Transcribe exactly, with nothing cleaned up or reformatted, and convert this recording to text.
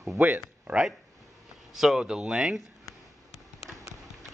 width, right? So the length.